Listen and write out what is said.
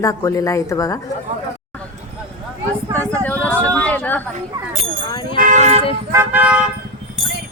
दाखवलेलं आहे इथं बघा. मस्त असं देवदर्शन केलं आणि आता आमचे.